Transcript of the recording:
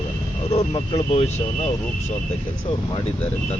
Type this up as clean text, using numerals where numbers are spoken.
ಅವ್ರವ್ರ ಮಕ್ಕಳ ಭವಿಷ್ಯವನ್ನು ಅವ್ರು ರೂಪಿಸುವಂಥ ಕೆಲಸ ಅವ್ರು ಮಾಡಿದ್ದಾರೆ.